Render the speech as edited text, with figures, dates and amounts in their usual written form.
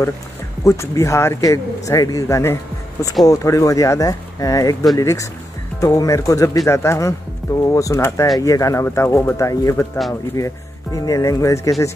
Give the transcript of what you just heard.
और कुछ बिहार के साइड के गाने उसको थोड़ी बहुत याद है, एक दो लिरिक्स। तो वो मेरे को जब भी जाता हूँ तो वो सुनाता है, ये गाना बता, वो बता, ये बता, ये इंडियन लैंग्वेज कैसे।